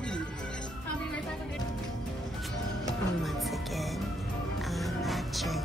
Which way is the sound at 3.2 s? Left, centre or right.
Centre.